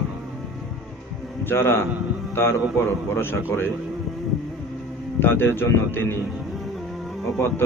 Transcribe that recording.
যারা তার উপর ভরসা করে তাদের জন্য তিনি অপাত্র।